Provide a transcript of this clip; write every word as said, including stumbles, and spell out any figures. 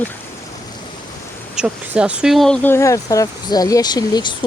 Çok güzel. Suyun olduğu her taraf güzel. Yeşillik, su.